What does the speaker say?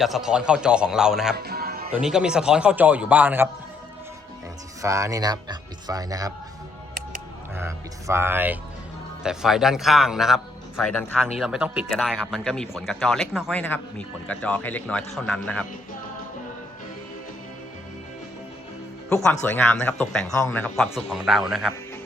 จะสะท้อนเข้าจอของเรานะครับ ตัวนี้ก็มีสะท้อนเข้าจออยู่บ้างนะครับ แสงสีฟ้านี่นะครับอ่ะปิดไฟนะครับ ปิดไฟ แต่ไฟด้านข้างนะครับ ไฟด้านข้างนี้เราไม่ต้องปิดก็ได้ครับ มันก็มีผลกับจอเล็กน้อยนะครับ มีผลกับจอแค่เล็กน้อยเท่านั้นนะครับ เพื่อความสวยงามนะครับ ตกแต่งห้องนะครับ ความสุขของเรานะครับ